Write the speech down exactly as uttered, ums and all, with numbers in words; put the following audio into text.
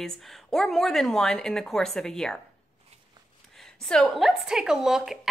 Or more than one in the course of a year. So let's take a look.